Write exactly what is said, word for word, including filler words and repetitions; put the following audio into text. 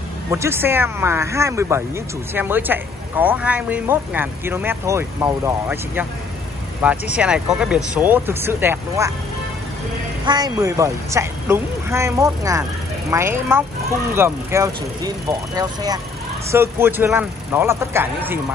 Một chiếc xe mà hai mươi bảy nhưng chủ xe mới chạy có hai mươi mốt nghìn ki lô mét thôi, màu đỏ anh chị nhá. Và chiếc xe này có cái biển số thực sự đẹp đúng không ạ? hai mươi bảy chạy đúng hai mươi mốt ngàn, máy móc, khung gầm, keo chỉ zin, vỏ theo xe, sơ cua chưa lăn. Đó là tất cả những gì mà.